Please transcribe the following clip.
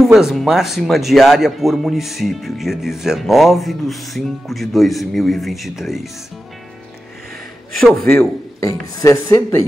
Chuvas máxima diária por município, dia 19/5/2023. Choveu em 61